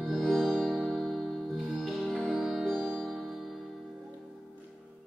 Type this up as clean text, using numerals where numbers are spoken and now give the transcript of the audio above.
(no speech)